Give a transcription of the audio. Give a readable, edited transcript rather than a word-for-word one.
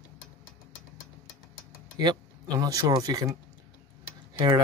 Yep, I'm not sure if you can hear